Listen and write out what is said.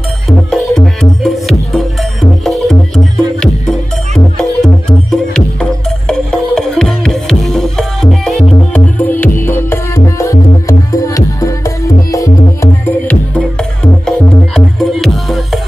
Tekan besok nganti. Kowe sing paling ngerti marang kahanan ati. Aku mbok.